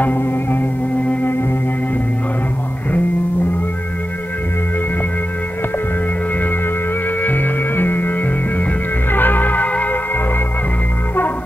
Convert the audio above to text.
(no speech)